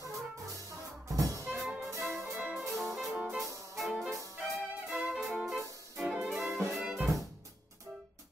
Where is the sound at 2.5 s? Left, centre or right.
Centre.